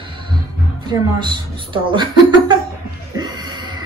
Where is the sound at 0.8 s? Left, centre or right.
Centre.